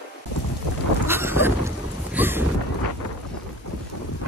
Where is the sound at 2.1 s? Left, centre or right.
Centre.